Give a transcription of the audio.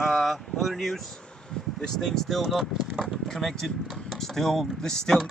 Other news, this thing's still not connected. Still, this still.